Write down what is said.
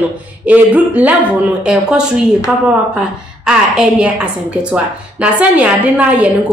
No ɛduru level no ɛkɔ so yie papapapa a ɛnyɛ asɛm ketewa. Na sɛnea ade no ayɛ no.